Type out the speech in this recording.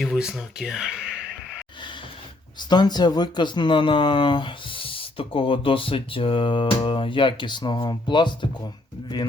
Висновки. Станція виконана з такого досить якісного пластику. Він